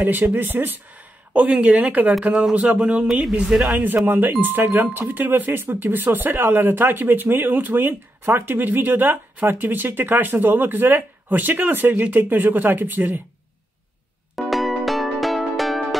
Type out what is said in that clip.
Paylaşabilirsiniz. O gün gelene kadar kanalımıza abone olmayı, bizleri aynı zamanda Instagram, Twitter ve Facebook gibi sosyal ağlarda takip etmeyi unutmayın. Farklı bir videoda, farklı bir içerikte karşınızda olmak üzere. Hoşçakalın sevgili Teknoloji Oku takipçileri.